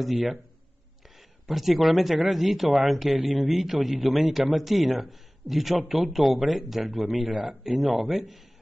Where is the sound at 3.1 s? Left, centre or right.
Centre.